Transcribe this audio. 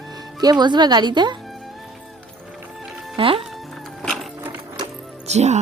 কে বসবে গাড়িতে? হ্যাঁ, যা।